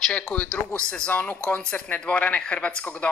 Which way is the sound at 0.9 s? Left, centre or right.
Left.